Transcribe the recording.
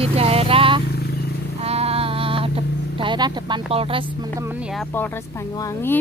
Di daerah depan Polres teman-teman ya, Polres Banyuwangi.